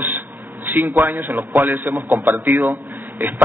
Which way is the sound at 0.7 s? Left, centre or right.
Right.